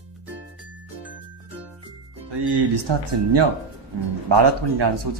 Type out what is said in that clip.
저희 미스터하트는요, 마라톤이라는 소재.